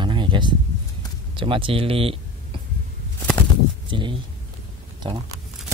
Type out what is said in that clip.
Lanang ya guys. Cuma cilik. Cilik. Coba.